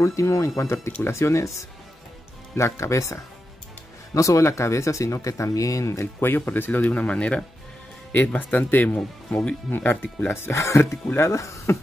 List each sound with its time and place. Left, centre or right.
0.0 s speech: left
0.6 s speech: left
6.4 s speech: left
8.4 s speech: left
9.3 s speech: centre
9.7 s speech: left